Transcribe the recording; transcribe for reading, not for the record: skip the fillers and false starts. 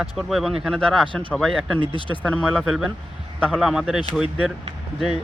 কাজ করব এবং এখানে যারা আসেন সবাই একটা নির্দিষ্ট স্থানে ময়লা ফেলবেন, তাহলে আমাদের এই শহীদদের যে